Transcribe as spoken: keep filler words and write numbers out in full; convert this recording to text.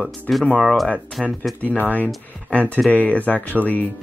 It's due tomorrow at ten fifty-nine, and today is actually